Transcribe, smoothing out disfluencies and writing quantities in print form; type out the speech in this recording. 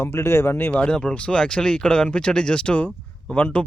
కంప్లీట్గా ఇవన్నీ వాడిన ప్రొడక్ట్స్. యాక్చువల్లీ ఇక్కడ కనిపించేది జస్ట్ 1-2.